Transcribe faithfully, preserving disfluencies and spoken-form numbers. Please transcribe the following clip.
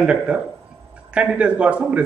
Conductor and it has got some.